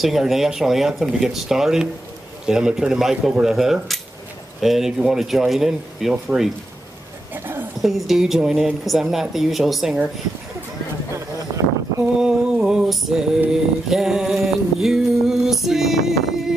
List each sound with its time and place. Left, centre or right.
0.0 s speech: centre
7.3 s a sound: right
7.8 s speech: centre
12.2 s music: centre